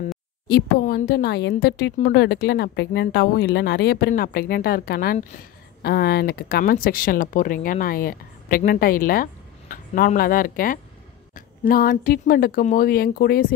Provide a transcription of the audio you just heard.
இப்போது வந்து நான் எந்த ட்ரீட்மெண்ட்டும் எடுக்கல, நான் ப்ரெக்னெண்ட்டாகவும் இல்லை. நிறைய பேர் நான் ப்ரெக்னெண்ட்டாக இருக்கேன்னா எனக்கு கமெண்ட் செக்ஷனில் போடுறீங்க. நான் ப்ரெக்னெண்ட்டாக இல்லை, நார்மலாக தான் இருக்கேன். நான் ட்ரீட்மெண்ட் எடுக்கும் போது என் கூடயே.